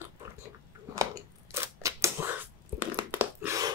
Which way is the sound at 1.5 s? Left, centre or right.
Centre.